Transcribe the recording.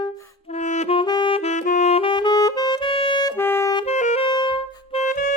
(no speech)